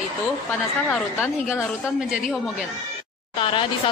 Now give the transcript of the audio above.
Itu, panaskan larutan hingga larutan menjadi homogen. Sementara di